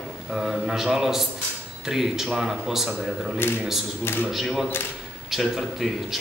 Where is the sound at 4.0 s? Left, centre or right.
Left.